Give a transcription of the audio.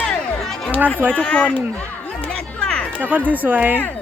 นางรำสวยทุกคน ยิ้มแน่ตัว แต่คนสวยๆ